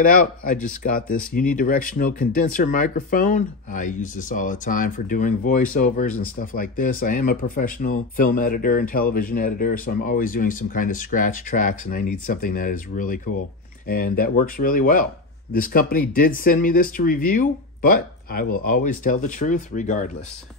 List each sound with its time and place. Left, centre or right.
0.0 s speech: left